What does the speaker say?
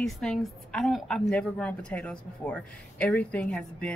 These things, I've never grown potatoes before. Everything has been